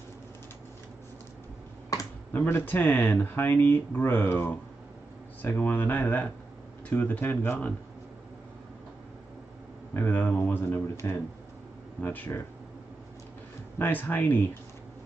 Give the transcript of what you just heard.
Number to 10, Heine Groh. Second one of the night of that. 2 of the 10 gone. Maybe the other one wasn't number to 10. Not sure. Nice Heine.